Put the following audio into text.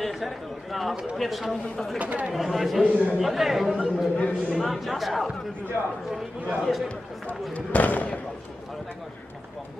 Pierwsza minuta tego. Nasz aut.